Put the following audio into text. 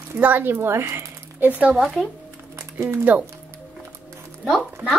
Not anymore. It's still blocking? No. Nope. Now?